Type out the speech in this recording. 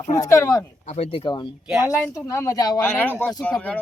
આપણું જ કરવાનું. આપણે તે કરવાનું. ઓનલાઈન તો ના મજા આવે, ઓનલાઈન કશું ખબર.